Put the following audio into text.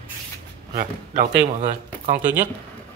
Rồi, đầu tiên mọi người, con thứ nhất.